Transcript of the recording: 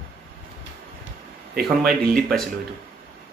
এইখন মই দিল্লীত পাইছিলোঁ এইটো।